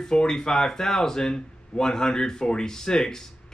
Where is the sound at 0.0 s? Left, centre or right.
Centre.